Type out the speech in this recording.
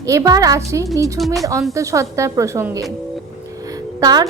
এবার আসি নিঝুমের অন্তঃসত্ত্বার প্রসঙ্গে। তার